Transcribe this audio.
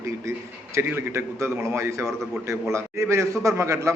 போட்டுக்கிட்டு செடிகள்கிட்ட குத்துறது மூலமாக ஈஸியாக உரத்தை போட்டே போகலாம். பெரிய பெரிய சூப்பர் மார்க்கெட்லாம்.